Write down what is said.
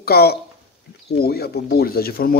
Ka ujë apo bulëza që formojnë.